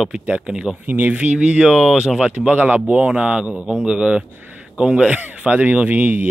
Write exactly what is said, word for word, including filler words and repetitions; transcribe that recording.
Più tecnico. I miei video sono fatti un po' alla buona, comunque, comunque fatemi come finiti.